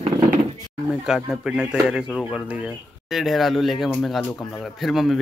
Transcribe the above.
Mummy काटने पीटने की तैयारी शुरू कर दी है। ढेर आलू लेके मम्मी का आलू कम लग रहा है, फिर मम्मी।